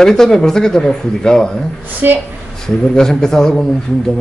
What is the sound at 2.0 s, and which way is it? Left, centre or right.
Speech, right.